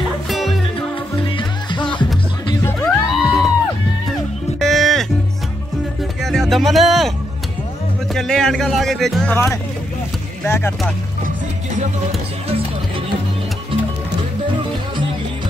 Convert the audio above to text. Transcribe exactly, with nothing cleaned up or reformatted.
दमन चले ऐनका ला के बेच अवाड़ बै करता।